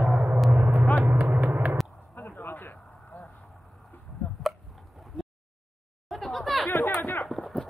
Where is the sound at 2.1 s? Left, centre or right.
Left.